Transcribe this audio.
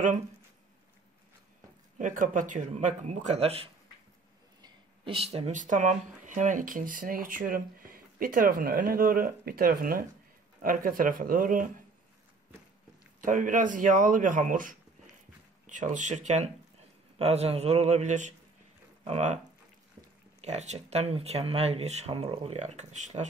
Ve kapatıyorum. Bakın bu kadar. İşlemimiz tamam. Hemen ikincisine geçiyorum. Bir tarafını öne doğru, bir tarafını arka tarafa doğru. Tabi biraz yağlı bir hamur. Çalışırken bazen zor olabilir. Ama gerçekten mükemmel bir hamur oluyor arkadaşlar.